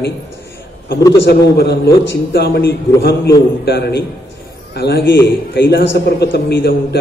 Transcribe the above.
అమృత సరోవరంలో చింతామణి గృహంలో ఉంటారని, అలాగే కైలాస పర్వతం మీద ఉంటారు.